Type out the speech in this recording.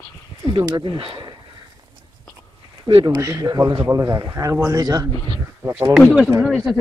ढुङ्गा दिनु, उयो ढुङ्गा दिनु। बल्दैछ, बल्दैछ, आगो। आगो बल्दैछ। ल, चलाउनु। यस्तो।